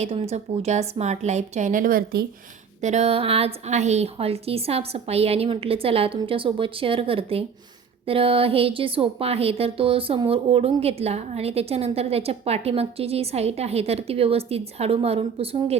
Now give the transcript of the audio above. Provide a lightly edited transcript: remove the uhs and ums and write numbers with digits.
तुमचं पूजा smart life चॅनलवरती. तर आज आहे हॉलची साफसफाई आणि म्हटलं चला तुमच्यासोबत शेअर करते. तर हे जे सोफा आहे तर तो समोर ओढून घेतला आणि त्याच्यानंतर त्याच्या पाठीमागची जी साईट आहे तर ती व्यवस्थित झाडू मारून पुसून घेतली.